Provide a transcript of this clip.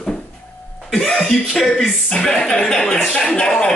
You can't be smacking anyone's schlong.